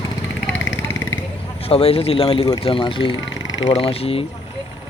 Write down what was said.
সবাই এসে চিল্লামিল্লি করছে, মাসি, বড় মাসি।